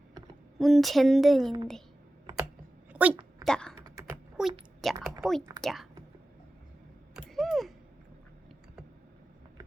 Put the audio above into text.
문젠덴인데. 호이자, 호이자, 호이자.